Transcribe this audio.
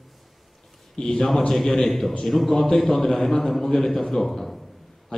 Y ya vamos a chequear esto. Si en un contexto donde la demanda mundial está floja, hay